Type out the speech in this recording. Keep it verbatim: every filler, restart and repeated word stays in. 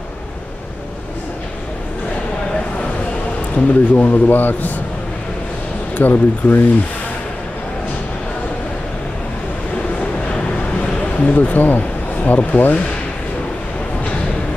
Somebody going to the box. Gotta be green. What do they call? Out of play?